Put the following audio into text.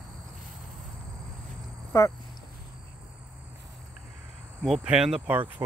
But we'll pan the park for